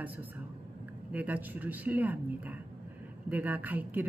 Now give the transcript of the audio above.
하소서. 내가 주를 신뢰합니다. 내가 갈 길을.